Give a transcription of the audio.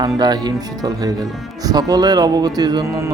ঠান্ডা হিম শীতল হয়ে গেল। সকলের অবগতির জন্য।